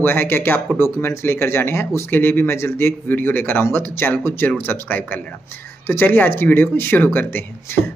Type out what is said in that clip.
हुआ है, क्या क्या आपको डॉक्यूमेंट्स लेकर जाने हैं, उसके लिए भी मैं जल्दी एक वीडियो लेकर आऊँगा, तो चैनल को जरूर सब्सक्राइब कर लेना। तो चलिए आज की वीडियो को शुरू करते हैं।